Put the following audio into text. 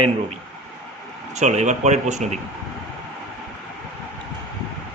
N রবি। চলো এবার পরের প্রশ্ন দেখি।